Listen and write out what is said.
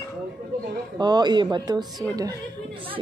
Oh iya, betul sudah.